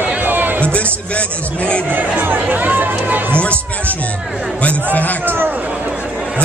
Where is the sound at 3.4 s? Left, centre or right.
Left.